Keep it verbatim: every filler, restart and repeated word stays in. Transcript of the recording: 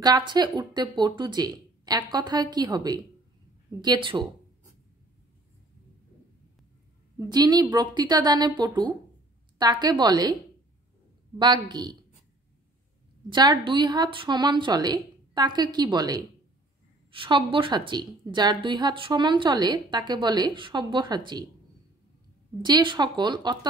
গাছে উঠতে পটু যে, এক কথায় কি হবে? গেছো। যিনি বক্তৃতাদানে পটু তাকে বলে বাগ্মী। যার দুই হাত সমান চলে তাকে কি বলে? সব্যসাচী। যার দুই হাত সমান চলে তাকে বলে সব্যসাচী। যে সকল।